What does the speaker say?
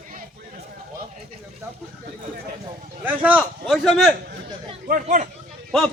லேசா, ஓசமே. போடு போடு. போ.